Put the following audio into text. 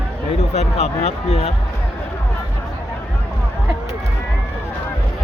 เดี๋ยวดูแฟนคลับนะครับนี่ครับ